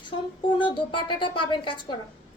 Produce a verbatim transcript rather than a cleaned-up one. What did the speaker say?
সম্পূর্ণ দোপাট্টাটা পাবেন কাজ করা।